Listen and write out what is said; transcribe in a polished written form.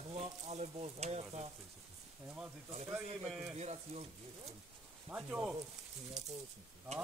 Alebo zajaca. Nemáte, to spravíme. Maťo!